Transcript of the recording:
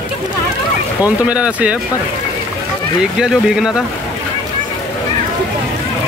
Phone तो मेरा वैसे ही है, पर भीग गया जो भीगना था।